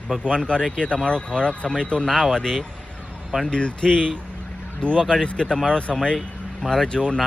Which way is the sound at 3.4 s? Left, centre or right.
Left.